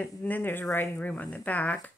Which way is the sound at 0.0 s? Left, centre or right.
Left.